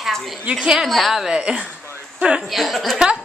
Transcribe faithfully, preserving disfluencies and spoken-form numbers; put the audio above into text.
Have it. You can't have it. Yeah.